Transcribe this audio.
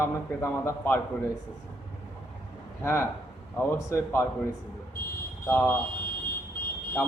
আপনার পিতামাতা পার করে এসেছে। হ্যাঁ, অবশ্যই পার করে এসেছে। তা।